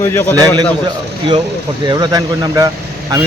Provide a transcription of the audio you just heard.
Slang language ইয়ে করছে। এগুলো তাই করেন আমরা আমি।